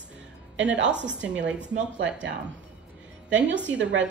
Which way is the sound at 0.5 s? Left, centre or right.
Right.